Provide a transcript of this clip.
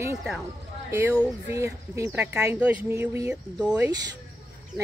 Então, eu vim para cá em 2002, né?